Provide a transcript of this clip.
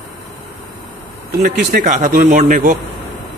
तुमने किसने कहा था तुम्हें मोड़ने को?